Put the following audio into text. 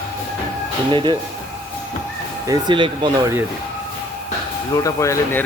പിന്നെ ഇത് AC-യിലേക്ക് പോകുന്ന വഴിയത്. ഇതിലൂടെ പോയാൽ നേരെ.